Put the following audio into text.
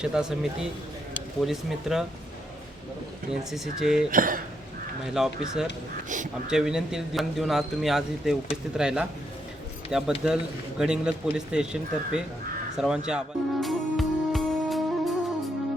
दक्षता समिती, पोलीस मित्र, NCCचे महिला ऑफिसर, आमच्या विनंतीला ध्यान देऊन आज तुम्ही आज इथे उपस्थित राहिला, त्याबद्दल गडहिंग्लज पोलीस स्टेशनतर्फे सर्वांचे आभार.